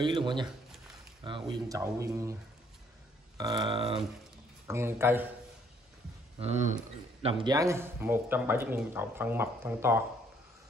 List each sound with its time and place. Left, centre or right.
0.0 s speech: centre
3.3 s speech: centre
4.6 s speech: centre
7.2 s speech: centre